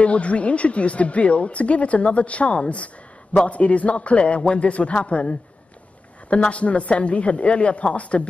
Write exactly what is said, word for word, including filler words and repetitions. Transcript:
They would reintroduce the bill to give it another chance, but it is not clear when this would happen. The National Assembly had earlier passed a